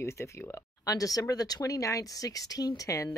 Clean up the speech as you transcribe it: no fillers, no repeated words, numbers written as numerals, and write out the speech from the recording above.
Youth, if you will. On December the 29th, 1610,